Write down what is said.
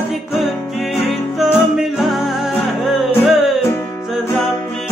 कुछ तो मिला है, सजा में।